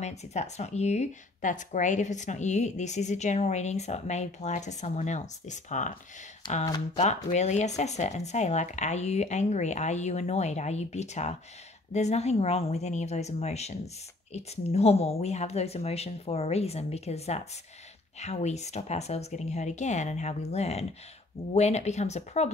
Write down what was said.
If that's not you, that's great. If it's not you, this is a general reading, so it may apply to someone else, this part. But really assess it and say, like, are you angry? Are you annoyed? Are you bitter? There's nothing wrong with any of those emotions. It's normal. We have those emotions for a reason, because that's how we stop ourselves getting hurt again and how we learn. When it becomes a problem,